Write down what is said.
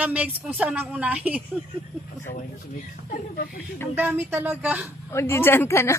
Megs kung saan ang unahin. Ang dami talaga. O, di dyan ka na.